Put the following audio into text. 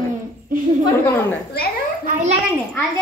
పడుకొని ఉండే. ఇలాగండి.